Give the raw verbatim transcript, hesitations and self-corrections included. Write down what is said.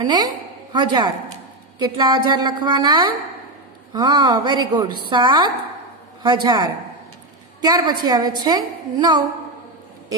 અને હજાર. કેટલા હજાર લખવાના? હા, વેરી ગુડ, સાત હજાર. ત્યાર પછી આવે છે નવ.